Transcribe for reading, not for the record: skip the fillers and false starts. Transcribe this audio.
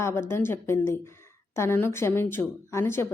అబద్ధం చెప్పింది. తనను క్షమించు అని.